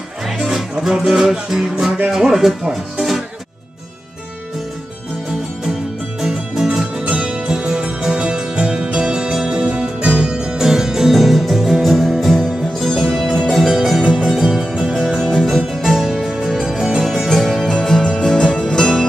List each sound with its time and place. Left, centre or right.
0.9 s speech: centre
6.2 s music: centre
7.0 s music: right; by 14.7 s centre
15.0 s music: centre
15.4 s music: centre; by 19.0 s left